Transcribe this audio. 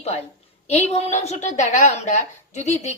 পাই। এই ভগ্নাংশটার দ্বারা আমরা যদি